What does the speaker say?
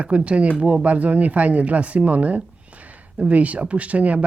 Zakończenie było bardzo niefajnie dla Simony. Wyjść, opuszczenia.